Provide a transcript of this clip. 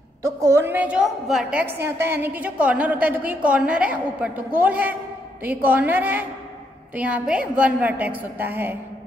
तो कोन में जो वर्टेक्स होता है यानी कि जो कॉर्नर होता है, देखो ये कॉर्नर है, ऊपर तो गोल है, तो ये कॉर्नर है, तो यहाँ पे वन वर्टेक्स होता है।